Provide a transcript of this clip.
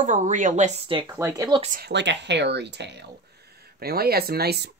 Of a realistic, like, it looks like a hairy tail. But anyway, he has some nice